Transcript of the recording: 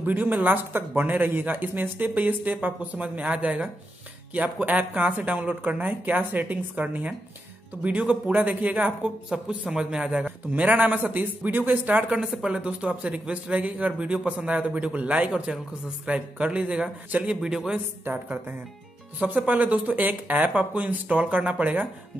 Video में last तक बने रहिएगा, इसमें step by step आपको समझ में आ जाएगा कि आपको ऐप कहाँ से डाउनलोड करना है, क्या सेटिंग्स करनी है। तो वीडियो को पूरा देखिएगा, आपको सब कुछ समझ में आ जाएगा। तो मेरा नाम है सतीश। वीडियो को स्टार्ट करने से पहले दोस्तों आपसे रिक्वेस्ट रहेगी कि अगर वीडियो पसंद आया तो वीडियो को लाइक और चैनल को सब्सक्राइब कर लीजिएगा। चलिए वीडियो को स्टार्ट करते हैं। तो सबसे पहले दोस्तों एक ऐप आपको इंस्टॉल करना पड़ेगा।